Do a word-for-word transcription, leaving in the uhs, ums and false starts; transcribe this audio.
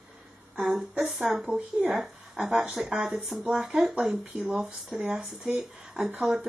And this sample here, I've actually added some black outline peel-offs to the acetate and coloured the